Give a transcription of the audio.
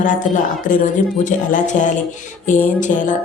నవరాత్రిలో ఆఖరి రోజు పూజ ఎలా చేయాలి, ఏం చేయాలో.